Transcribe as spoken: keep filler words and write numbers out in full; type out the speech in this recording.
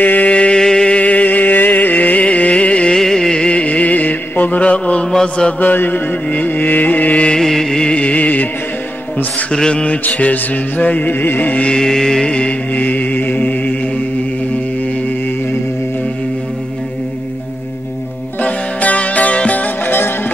Olura olmaz adayım sırrını çözmeyi.